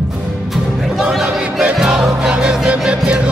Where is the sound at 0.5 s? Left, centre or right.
Centre.